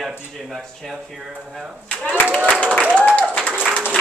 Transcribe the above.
Have DJ Max Champ here in the house.